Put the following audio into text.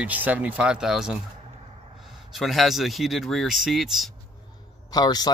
Reached 75,000. This one has the heated rear seats, power slide.